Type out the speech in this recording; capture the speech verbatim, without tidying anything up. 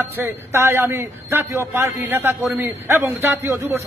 তাই আমি জাতীয় পার্টি নেতাকর্মী এবং জাতীয় যুব।